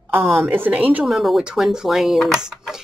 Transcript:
It's an angel number with twin flames.